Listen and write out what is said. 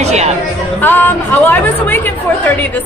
Up? Well, I was awake at 4:30 this